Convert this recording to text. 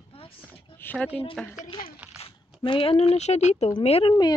Shatin pa. May ano na siya dito. Meron may.